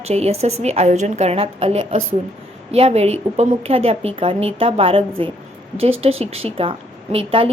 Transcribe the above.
यशस्वी आयोजन करण्यात आले असून यावेळी उपमुख्याध्यापिका नीता बारगजे, ज्येष्ठ शिक्षिका मिताली.